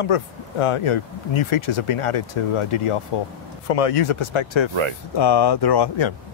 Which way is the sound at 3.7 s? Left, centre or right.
Left.